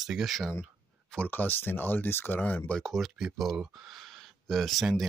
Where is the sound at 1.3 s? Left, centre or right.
Left.